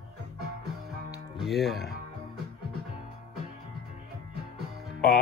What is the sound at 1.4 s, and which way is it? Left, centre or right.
Speech, centre.